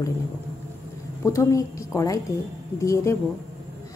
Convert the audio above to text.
নেব। প্রথমে একটি কড়াইতে দিয়ে দেব।